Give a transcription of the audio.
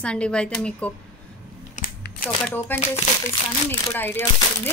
అండి ఇవైతే మీకు. సో ఒకటి ఓపెన్ చేసి చూపిస్తాను, మీకు కూడా ఐడియా వస్తుంది.